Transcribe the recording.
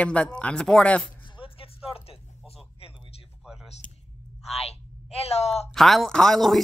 But I'm supportive. So let's get started. Also, hey Luigi Papyrus. Hi. Hello. Hi, Luigi.